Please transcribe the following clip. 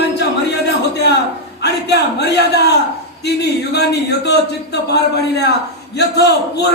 मर्यादा होत्या आणि त्या मर्यादा तिन्ही युगांनी यथोचित्त पार पाडिल्या, यथो पूर्ण.